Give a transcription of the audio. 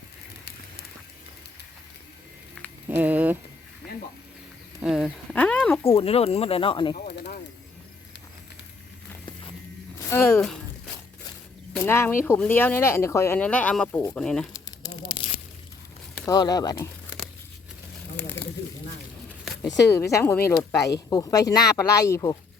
เออ แม่นบอก เอออ้ามะกรูดนี่หล่นหมดเลยเนาะอันนี้ เขาว่าจะนั่ง เออเดี๋ยวนางมีผุมเดียวนี่แหละนี่คอยอันนี้แหละเอามาปลูกอันนี้นะพอแล้วบัดนี้ เขาว่าจะไปซื้อข้างหน้า ไปซื้อไปสั่งบ่มีรถไปผู้ไปหน้าปลาไหลผู้